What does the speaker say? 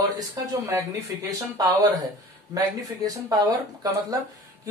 और इसका जो मैग्निफिकेशन पावर है, मैग्निफिकेशन पावर का मतलब कि